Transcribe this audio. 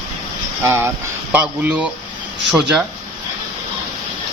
আর পাগুলো সোজা।